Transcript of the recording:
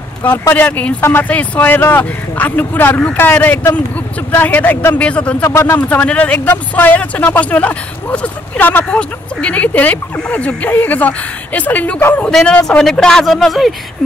घर परिवारको हिंसामा चाहिँ सहेर आफ्नो कुराहरू लुकाएर एकदम गुपचुप राखेर एकदम बेइज्जत हुन्छ, बदनाम हुन्छ भनेर एकदम सहेर चाहिँ नबस्नु होला। म जस्तो पीडामा फस्नुहुन्छ, किनकि धेरै पटक मलाई झुक्क्याइएको छ, यसरी लुकाउनु हुँदैन रहेछ भन्ने कुरा आज म चाहिँ।